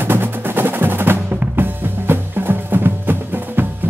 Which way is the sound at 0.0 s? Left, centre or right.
Right.